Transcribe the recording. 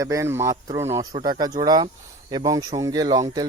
যাবেন মাত্র 900 টাকা জোড়া এবং সঙ্গে লং টেল।